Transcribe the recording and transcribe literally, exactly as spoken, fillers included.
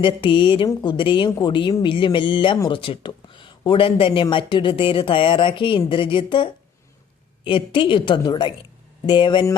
തേരും കുതിരയും കൊടിയും വില്ലുമെല്ലാം മുറിച്ചിട്ടു. ഉടൻ തന്നെ മറ്റൊരു തേര് തയ്യാറാക്കി ഇന്ദ്രജിത്ത് എത്തി യുദ്ധം തുടങ്ങി. ദേവന്മാർ.